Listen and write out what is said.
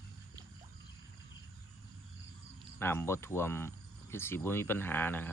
น้ำบ่ท่วมคือสิบ่มีปัญหานะครั